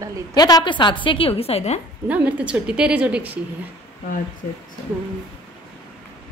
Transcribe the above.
या तो आपके साथ से की होगी शायद, है? ना, मेरे तो छोटी, तेरे जो सी है। अच्छा।